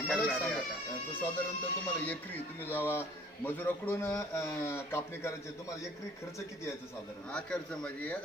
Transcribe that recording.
मला एक सांगा, तर साधारणतः तुम्हाला एकरी तुम्ही जावा मजुराकडून कापणी करायची, तुम्हाला एकरी खर्च किती यायचा साधारण? हा खर्च म्हणजे.